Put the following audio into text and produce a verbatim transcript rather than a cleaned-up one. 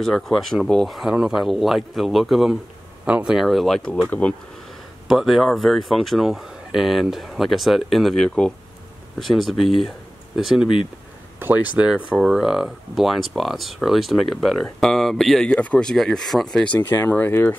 Are questionable. I don't know if I like the look of them. I don't think I really like the look of them, but they are very functional. And like I said, in the vehicle, there seems to be, they seem to be placed there for uh, blind spots, or at least to make it better. Uh, but yeah, you, of course you got your front-facing camera right here.